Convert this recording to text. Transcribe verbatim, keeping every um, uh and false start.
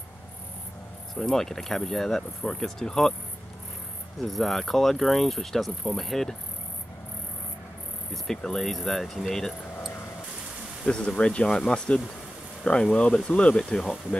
So we might get a cabbage out of that before it gets too hot. This is uh, collard greens, which doesn't form a head. Just pick the leaves of that if you need it. This is a red giant mustard. Growing well, but it's a little bit too hot for me.